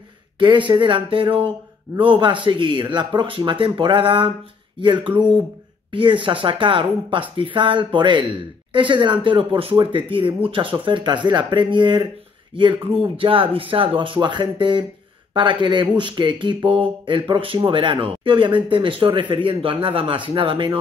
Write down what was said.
que ese delantero no va a seguir la próxima temporada y el club piensa sacar un pastizal por él. Ese delantero, por suerte, tiene muchas ofertas de la Premier y el club ya ha avisado a su agente para que le busque equipo el próximo verano. Y obviamente me estoy refiriendo a nada más y nada menos.